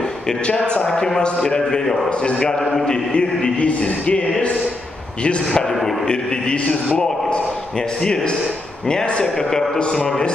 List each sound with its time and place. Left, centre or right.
0.5 s a man's voice: left
5.5 s a man's voice: centre
7.0 s a sound: left
8.0 s a man's voice: centre
9.2 s a man's voice: centre